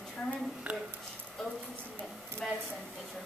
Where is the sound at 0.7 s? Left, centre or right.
Right.